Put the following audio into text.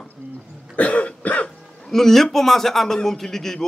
Nun ñëpp commencé ànd ak moom ci liggéey bi.